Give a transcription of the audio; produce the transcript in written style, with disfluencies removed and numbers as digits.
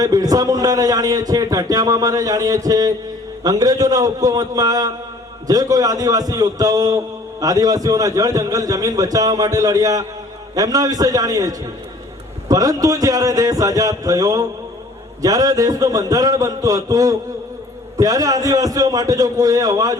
બિરસા મુંડાને જાણીએ છીએ, ટાટિયા મામાને જાણીએ છીએ. અંગ્રેજોના હુકુમતમાં જે કોઈ આદિવાસી યોદ્ધાઓ આદિવાસીઓના જળ, જંગલ, જમીન બચાવવા માટે લડ્યા, એમના વિશે જાણીએ છીએ. પરંતુ જ્યારે દેશ આઝાદ થયો, જ્યારે દેશનું બંધારણ બનતું હતું, ત્યારે આદિવાસીઓ માટે જો કોઈ અવાજ